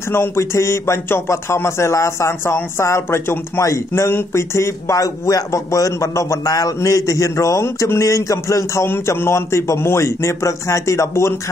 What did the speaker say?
ក្នុងពិធីបញ្ចុះបឋមសិលាសាងសង់សាលប្រជុំថ្មី និងពិធីបើកវគ្គហ្វឹកហ្វឺនបណ្ដុះបណ្ដាលនាយទាហានរងជំនាញកំភ្លើងធំចំនួនទី6 នាព្រឹកថ្ងៃទី14។